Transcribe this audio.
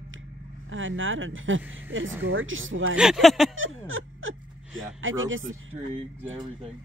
Not a, it's a gorgeous one. Yeah, I think it's the strings, everything.